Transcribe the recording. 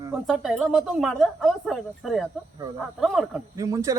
ಒಂದು ಸಟ್ಟ ಇಲ್ಲ, ಮತ್ತೊಂದು ಮಾಡಿದೆ, ಅವಾಗ ಸರಿ ಸರಿ ಆಯ್ತು. ಆ ಥರ ಮಾಡ್ಕೊಂಡ್ವಿ. ನೀವು ಮುಂಚೆ.